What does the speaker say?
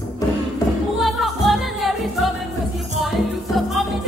Was an ordinary German with the oil used to come.